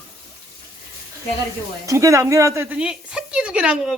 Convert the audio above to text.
대가리 좋아해. 두 개 남겨놨다 했더니 새끼 두 개 남겨.